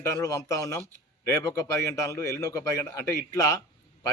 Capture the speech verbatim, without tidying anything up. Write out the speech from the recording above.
టన్నులు పంపుతా ఉన్నాం. రేపు ఒక పదిహేను టన్నులు, ఎల్లుండి ఒక పదిహేను, అంటే ఇట్లా.